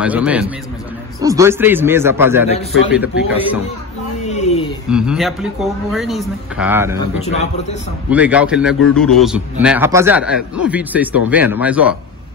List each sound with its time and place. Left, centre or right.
0.0 s a man's voice: centre
4.3 s a sound: centre
4.8 s a man's voice: centre
7.2 s a man's voice: centre
8.1 s a man's voice: centre